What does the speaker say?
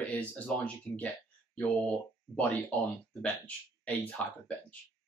It is, as long as you can get your body on the bench, a type of bench.